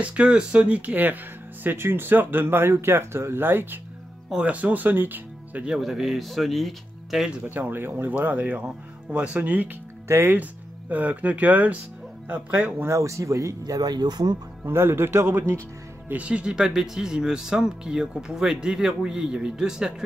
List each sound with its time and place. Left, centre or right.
0.0 s speech: centre
4.3 s speech: centre
5.7 s speech: centre
7.4 s speech: right
10.0 s speech: right
10.9 s speech: right
12.9 s speech: right
14.6 s speech: right
16.1 s speech: centre